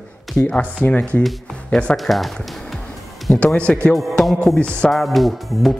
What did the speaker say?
que assina aqui essa carta. Então esse aqui é o tão cobiçado.